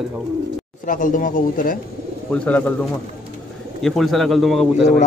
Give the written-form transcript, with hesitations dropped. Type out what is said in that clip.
दिखाओ। दूसरा कलदुमा कबूतर है, फुल सरा कलदुमा। ये फुल सरा कलदुमा कबूतर है।